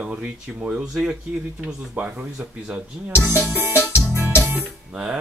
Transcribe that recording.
É um ritmo, eu usei aqui ritmos dos Barrões, a pisadinha, né?